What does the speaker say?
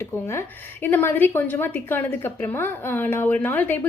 விட்டுக்கோங்க. இந்த மாதிரி கொஞ்சமாக திக்கானதுக்கு அப்புறமா நான் ஒரு 4 டேபிள்